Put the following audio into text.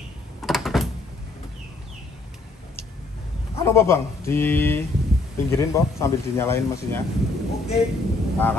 Anu apa Bang? Di pinggirin, Boh, sambil dinyalain mesinnya. Oke. Nah,